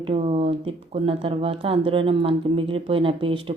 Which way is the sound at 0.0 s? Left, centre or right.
Right.